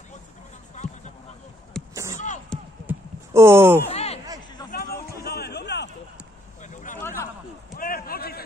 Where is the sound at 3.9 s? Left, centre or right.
Left.